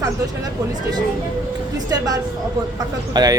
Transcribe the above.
Santosh Nagar police station, Twister bar పక్కకు. అది.